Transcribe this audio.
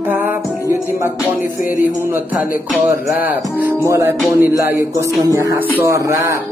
पाप, यो दिमाग पनि फेरि हुन थाल्यो खराब। मलाई पनि लाग्यो कसको यहाँ सराप।